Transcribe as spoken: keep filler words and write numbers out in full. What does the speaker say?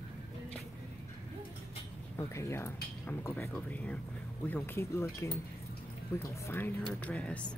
Okay, y'all, I'm gonna go back over here. We gonna keep looking. We gonna find her address.